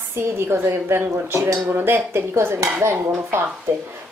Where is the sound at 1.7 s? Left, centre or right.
Right.